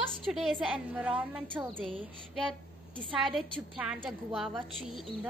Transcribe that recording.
Because today is an environmental day, we have decided to plant a guava tree in the